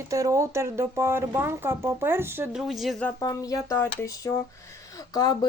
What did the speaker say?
Роутер до павербанка. По-перше, друзі, запам'ятайте, що кабель.